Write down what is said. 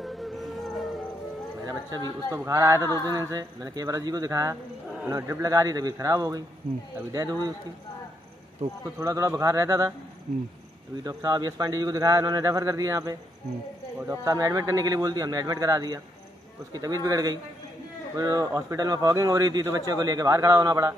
मेरा बच्चा भी, उसको बुखार आया था 2-3 दिन से। मैंने केवल जी को दिखाया, उन्होंने ड्रिप लगा दी, तबीयत खराब हो गई, अभी डेथ हो गई उसकी। तो उसको थोड़ा थोड़ा बुखार रहता था। अभी डॉक्टर साहब यश पांडे जी को दिखाया, उन्होंने रेफर कर दिया यहाँ पे, और डॉक्टर साहब ने एडमिट करने के लिए बोल दिया, हमने एडमिट करा दिया। उसकी तबीयत बिगड़ गई, फिर हॉस्पिटल में फॉगिंग हो रही थी तो बच्चे को लेकर बाहर खड़ा होना पड़ा।